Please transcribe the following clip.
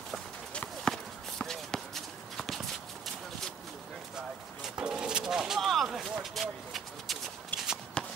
Green. Green side.